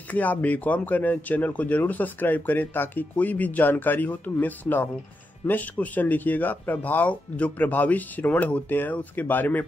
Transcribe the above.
इसलिए आप बीकॉम कर रहे हैं, चैनल को जरूर सब्सक्राइब करें ताकि कोई भी जानकारी हो तो मिस ना हो। नेक्स्ट क्वेश्चन लिखिएगा, प्रभाव जो प्रभावी श्रवण होते हैं उसके बारे में।